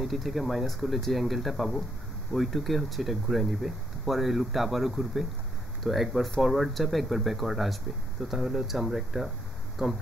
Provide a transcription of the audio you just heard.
180 থেকে মাইনাস করলে যে অ্যাঙ্গেলটা পাবো ওইটুকে হচ্ছে এটা ঘুরাই নিবে। তো পরে এই লুপটা আবারও ঘুরবে, তো একবার ফরওয়ার্ড যাবে, একবার ব্যাকওয়ার্ড আসবে। তো তাহলে হচ্ছে আমরা একটা কমপ্লিট।